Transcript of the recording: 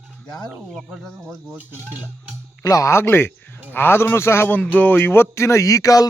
ಯಾರು ಒಕ್ಕಲ್ರಾಗ ಹೋಗಿ ಹೋಗಿ ತಿಳಿಸಿಲ್ಲ. ಅಲ್ಲ, ಆಗಲಿ, ಆದ್ರೂ ಸಹ ಒಂದು ಇವತ್ತಿನ ಈ ಕಾಲ.